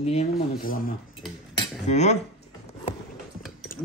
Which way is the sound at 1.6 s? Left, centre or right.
Left.